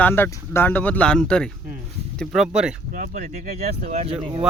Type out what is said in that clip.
दांडमधलं अंतर आहे ते प्रॉपर आहे. प्रॉपर आहे, ते काही जास्त वाढलं नाही.